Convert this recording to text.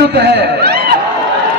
है।